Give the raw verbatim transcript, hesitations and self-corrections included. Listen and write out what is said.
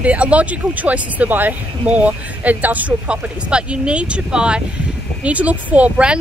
The logical choice is to buy more industrial properties, but you need to buy, you need to look for brand